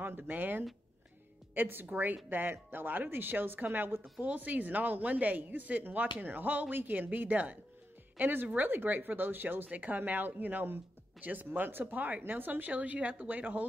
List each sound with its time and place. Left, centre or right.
0.3 s speech: right
4.2 s speech: right
9.7 s speech: right